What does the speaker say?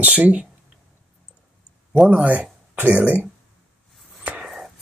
See one eye clearly.